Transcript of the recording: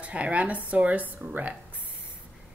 Tyrannosaurus Rex.